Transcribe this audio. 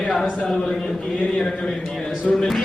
அரசு அலுவலகங்களுக்கு ஏறி இறங்க வேண்டிய சூழ்நிலை.